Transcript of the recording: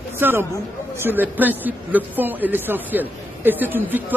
Sans embrouille sur les principes, le fond et l'essentiel. Et c'est une victoire.